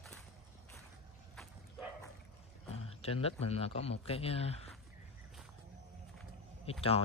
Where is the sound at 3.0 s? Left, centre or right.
Centre.